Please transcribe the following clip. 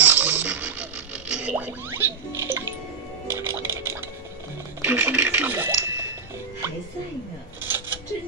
这香气还在呢。真。